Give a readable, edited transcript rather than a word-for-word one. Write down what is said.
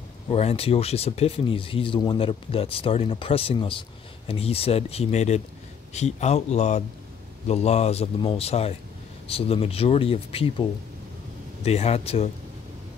Or Antiochus Epiphanes, he's the one that started oppressing us. And he said he outlawed the laws of the Most High. So the majority of people, they had to